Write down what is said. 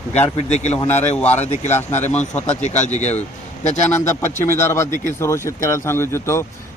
गारपीट देखील होणार आहे, वारं देखील असणार आहे, म्हणून स्वतःची काळजी घ्यावी. त्याच्यानंतर पश्चिम विदर्भात देखील सर्व शेतकऱ्याला सांगू इच्छितो.